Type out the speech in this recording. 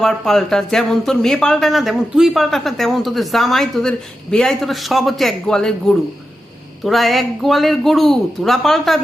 আবার পাল্টা, যেমন তোর মেয়ে পাল্টায় না, তেমন তুই পাল্টাস না, তেমন তোদের জামাই, তোদের বেয়াই, তোরা সব হচ্ছে এক গোয়ালের গরু। তোরা এক গোয়ালের গরু, তোরা পাল্টাবি।